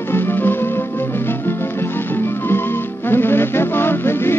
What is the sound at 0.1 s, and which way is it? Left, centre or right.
Music, left.